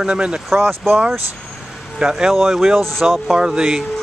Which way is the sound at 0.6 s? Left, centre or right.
Right.